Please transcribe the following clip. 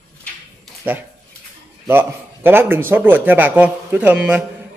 Đây. Đó, các bác đừng xót ruột nha bà con. Chú Thơm.